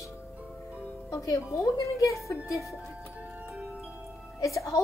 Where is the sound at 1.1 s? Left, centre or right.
Left.